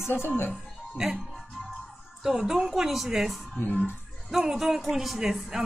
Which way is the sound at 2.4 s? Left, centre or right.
Centre.